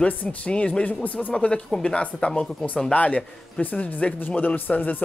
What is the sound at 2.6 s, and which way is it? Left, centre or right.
Speech, centre.